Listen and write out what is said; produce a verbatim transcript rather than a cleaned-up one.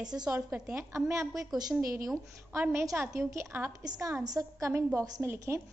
कैसे सॉल्व करते हैं। अब मैं आपको एक क्वेश्चन दे रही हूँ और मैं चाहती हूँ कि आप इसका answer comment box में लिखें।